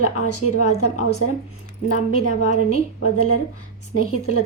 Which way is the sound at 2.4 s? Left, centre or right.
Left.